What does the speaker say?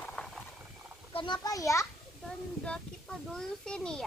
Kenapa ya? Dan kita dulu sini ya.